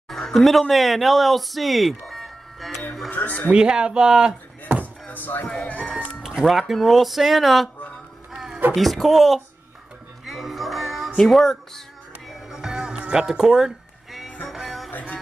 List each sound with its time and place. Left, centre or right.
0.1 s speech: centre
3.1 s speech: left
3.5 s speech: centre
5.0 s speech: left
5.7 s speech: left
6.7 s a sound: centre
8.7 s a sound: centre
10.2 s music: centre
11.2 s a sound: centre
12.3 s music: centre
14.9 s music: left